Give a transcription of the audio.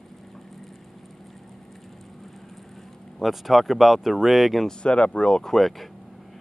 Let's talk about the rig and setup real quick.